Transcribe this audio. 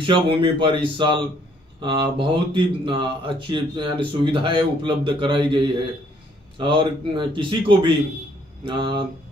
दीक्षाभूमि पर इस साल बहुत ही अच्छी यानी सुविधाएं उपलब्ध कराई गई है और किसी को भी।